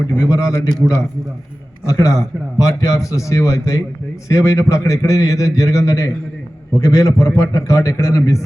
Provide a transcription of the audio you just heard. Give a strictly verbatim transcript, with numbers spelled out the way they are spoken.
వివరాలన్నీ కూడా అక్కడ పార్టీ ఆఫీస్లో సేవ్ అవుతాయి. సేవ్ అయినప్పుడు అక్కడ ఎక్కడైనా ఏదైనా జరగంగానే, ఒకవేళ పొరపాటున కార్డు ఎక్కడైనా మిస్.